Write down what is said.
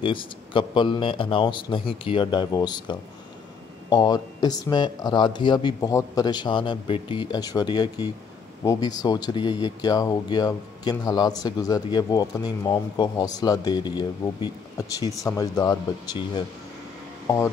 इस कपल ने अनाउंस नहीं किया डाइवोर्स का। और इसमें आराध्या भी बहुत परेशान है, बेटी ऐश्वर्या की, वो भी सोच रही है ये क्या हो गया, किन हालात से गुजर रही है। वो अपनी मॉम को हौसला दे रही है, वो भी अच्छी समझदार बच्ची है। और।